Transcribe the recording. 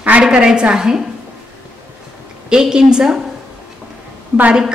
Add करायचं आहे. 1 inch बारीक.